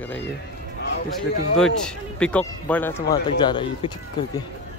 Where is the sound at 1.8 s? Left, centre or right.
Centre.